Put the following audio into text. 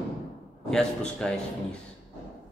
Я спускаюсь вниз.